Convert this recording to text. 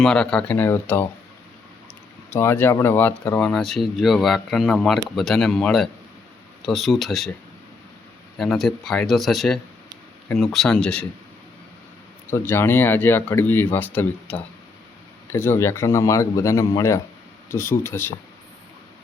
મારા ખાખીના યોદ્ધાઓ, તો આજે આપણે વાત કરવાના છીએ, જો વ્યાકરણના માર્ક બધાને મળે તો શું થશે, તેનાથી ફાયદો થશે કે નુકસાન જશે? તો જાણીએ આજે આ કડવી વાસ્તવિકતા કે જો વ્યાકરણના માર્ક બધાને મળ્યા તો શું થશે.